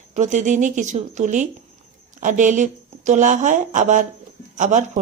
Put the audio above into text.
প্রতিদিনই কিছু তুলি, আর ডেইলি তোলা হয়, আবার আবার।